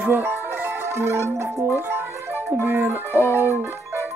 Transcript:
First game, of course, will be an all.